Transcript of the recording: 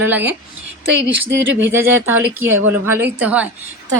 লাগে। তো এই বৃষ্টিতে যদি একটু ভেজা যায় তাহলে কী হয় বলো, ভালোই তো হয়। তো।